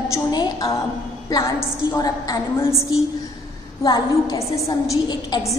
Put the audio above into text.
बच्चों ने प्लांट्स की और एनिमल्स की वैल्यू कैसे समझी, एक।